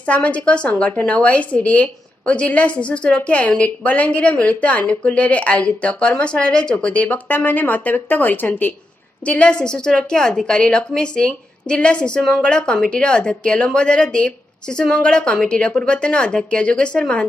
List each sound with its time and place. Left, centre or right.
0.0 s a woman's voice: centre
9.2 s a woman's voice: centre